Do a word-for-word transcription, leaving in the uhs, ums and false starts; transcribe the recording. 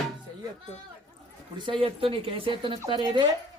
చెయ్యెత్తు, కుడి చెయ్యెత్తు, నీకే చేత్తనిస్తారు ఏదే?